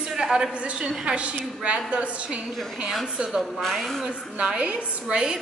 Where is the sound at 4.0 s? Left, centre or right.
Centre.